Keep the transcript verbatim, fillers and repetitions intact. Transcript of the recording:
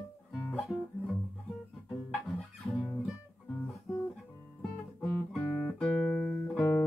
(no speech)